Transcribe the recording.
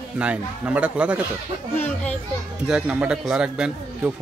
9। নাম্বারটা খোলা থাকে তো? হুম ভাই, খোলা। যাক, নাম্বারটা খোলা রাখবেন, কেউ।